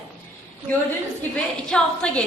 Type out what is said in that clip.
Gördüğünüz gibi 2 hafta geçti.